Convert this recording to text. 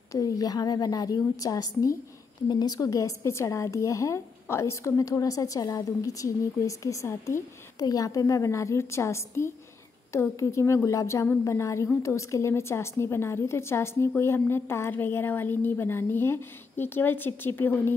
तो यहाँ मैं बना रही हूँ चाशनी। तो मैंने इसको गैस पे चढ़ा दिया है और इसको मैं थोड़ा सा चला दूँगी चीनी को इसके साथ ही। तो यहाँ पे मैं बना रही हूँ चाशनी। तो क्योंकि मैं गुलाब जामुन बना रही हूँ तो उसके लिए मैं चाशनी बना रही हूँ। तो चाशनी कोई हमने तार वगैरह वाली नहीं बनानी है, ये केवल चिपचिपी होनी।